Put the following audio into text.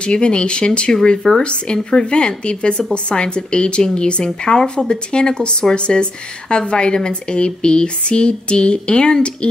Rejuvenation to reverse and prevent the visible signs of aging using powerful botanical sources of vitamins A, B, C, D, and E.